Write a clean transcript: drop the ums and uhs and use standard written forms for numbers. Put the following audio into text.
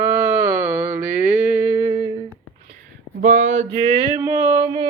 বাজে মম।